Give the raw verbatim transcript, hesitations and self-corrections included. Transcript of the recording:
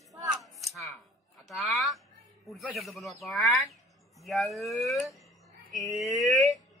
हा, आता पुढचा शब्द बनवू आपण. L A.